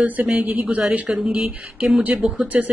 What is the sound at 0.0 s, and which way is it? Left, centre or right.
A man's voice, right.